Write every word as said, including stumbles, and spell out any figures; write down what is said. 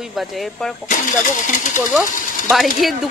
বাজে। এরপর কখন যাবো, কখন কি করবো, বাড়ি গিয়ে।